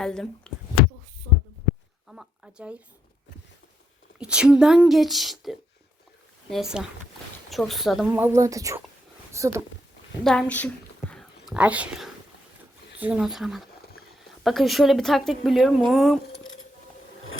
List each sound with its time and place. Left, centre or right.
0.0 s speech: centre
2.0 s speech: centre
4.2 s a woman's voice: centre
10.2 s a woman's voice: centre
11.1 s whispering: centre
13.0 s speech: centre
16.3 s keys jangling: left